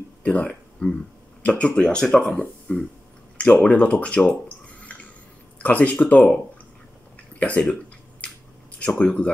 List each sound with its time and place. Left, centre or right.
0.2 s speech: centre
3.3 s speech: centre
5.6 s speech: left
7.3 s speech: centre
8.7 s speech: centre